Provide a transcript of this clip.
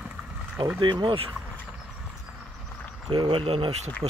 A ovde i može. To je valjda nešto po